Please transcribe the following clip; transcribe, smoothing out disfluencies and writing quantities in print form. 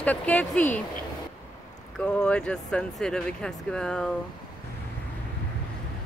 Got the KFC. Gorgeous sunset over Cascavelle.